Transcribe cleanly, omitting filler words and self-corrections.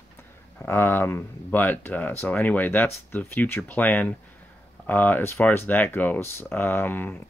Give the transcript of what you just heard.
So anyway, that's the future plan as far as that goes.